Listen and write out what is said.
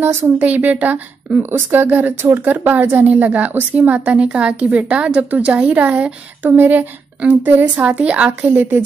ना सुनते ही बेटा उसका घर छोड़कर बाहर जाने लगा। उसकी माता ने कहा कि बेटा जब तू जा ही रहा है तो मेरे तेरे साथ ही आंखें लेते।